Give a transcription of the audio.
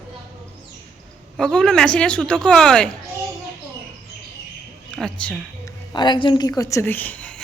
ওগুলো মেশিনে সুতো কয়? আচ্ছা, আর একজন কি করছে দেখি।